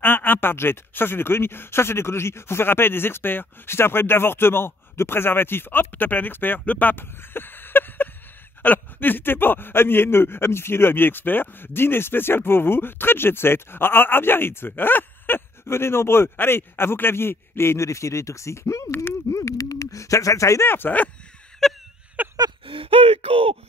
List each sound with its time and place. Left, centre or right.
0.0 s speech: left
15.6 s speech: left
17.7 s speech: left
20.6 s speech: left
21.6 s a sound: centre
22.2 s a sound: right